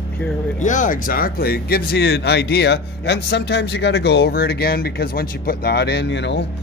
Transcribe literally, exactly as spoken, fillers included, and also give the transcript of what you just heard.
Here right now. Yeah, exactly. It gives you an idea. And sometimes you got to go over it again because once you put that in, you know.